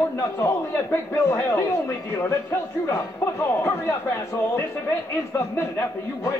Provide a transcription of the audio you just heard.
Nuts off. Only at Big Bill Hell. The only dealer that tells you to fuck off. Hurry up, asshole. This event ends the minute after you write.